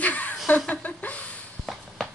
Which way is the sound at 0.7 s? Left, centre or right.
Left.